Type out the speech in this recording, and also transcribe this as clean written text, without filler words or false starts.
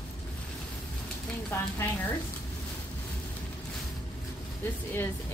things on hangers. This is